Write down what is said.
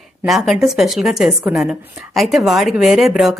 నాకంటూ స్పెషల్గా చేసుకున్నాను. అయితే వాడికి వేరే బ్రోకర్.